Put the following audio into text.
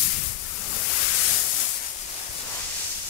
(no speech)